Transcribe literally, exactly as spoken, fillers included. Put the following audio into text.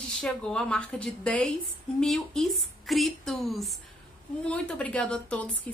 Chegou à marca de dez mil inscritos. Muito obrigado a todos que